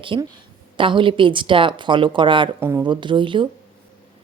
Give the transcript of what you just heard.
তাহলে পেজটা ফলো করার অনুরোধ রইল।